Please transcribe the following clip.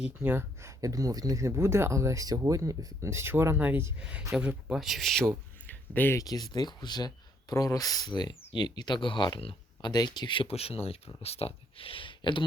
Квітня, я думав, від них не буде, але сьогодні, вчора навіть я вже побачив, що деякі з них вже проросли. І так гарно, а деякі ще починають проростати. Я думаю,